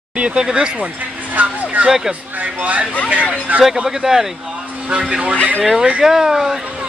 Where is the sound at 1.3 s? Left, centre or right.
Right.